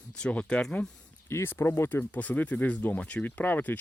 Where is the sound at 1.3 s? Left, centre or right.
Left.